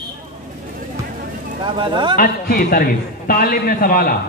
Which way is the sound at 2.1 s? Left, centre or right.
Left.